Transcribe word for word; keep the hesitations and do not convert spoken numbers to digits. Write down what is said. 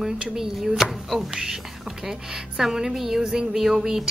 Going to be using, oh shit, okay, so I'm going to be using V O V.